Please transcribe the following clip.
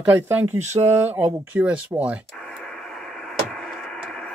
Okay, thank you, sir. I will QSY.